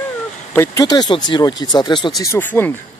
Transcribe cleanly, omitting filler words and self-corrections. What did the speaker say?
Păi tu trebuie să o ții rochița, trebuie să o ții sub fund.